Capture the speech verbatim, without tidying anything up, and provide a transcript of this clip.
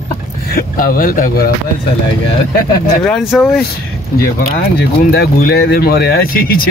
اول تا ګوره، اول څه لګیا. جبران څه وایي؟ جبران چې کوم دا ګولۍ دی موریا چې.